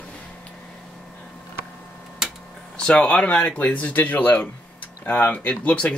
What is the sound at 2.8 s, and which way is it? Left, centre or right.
Speech, centre.